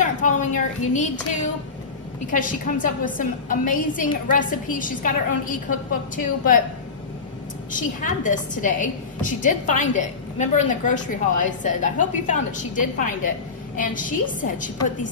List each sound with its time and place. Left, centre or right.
0.0 s a woman's voice: left
7.7 s a woman's voice: left